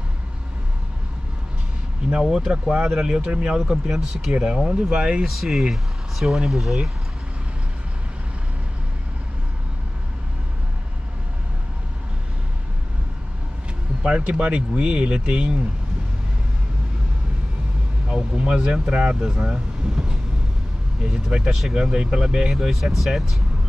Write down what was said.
E na outra quadra ali é o terminal do Campina do Siqueira. Onde vai esse ônibus aí? O Parque Barigui, ele tem algumas entradas, né? E a gente vai estar chegando aí pela BR-277.